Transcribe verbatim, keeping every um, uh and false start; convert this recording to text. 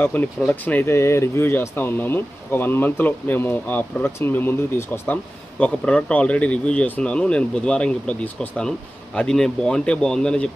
కొన్ని ప్రొడక్ట్స్ని అయితే రివ్యూ చేస్తూ ఉన్నాము. ఒక వన్ మంత్లో మేము ఆ ప్రొడక్ట్స్ని మేము ముందుకు తీసుకొస్తాం. ఒక product already review చేస్తున్నాను, నేను బుధవారం ఇప్పుడు తీసుకొస్తాను. అది నేను బాగుంటే బాగుందని చెప్తాను.